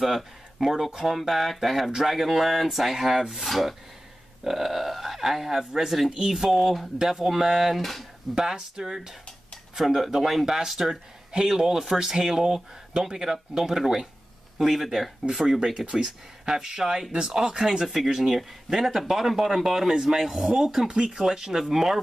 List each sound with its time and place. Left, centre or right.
0.0 s speech: centre
7.8 s speech: centre
8.4 s speech: right
8.8 s speech: centre
10.4 s speech: centre
10.7 s speech: centre
15.7 s speech: right